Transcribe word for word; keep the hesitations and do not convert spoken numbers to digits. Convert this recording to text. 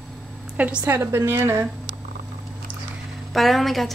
I just had a banana, but I only got to